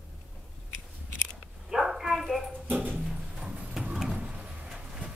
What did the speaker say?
4階です。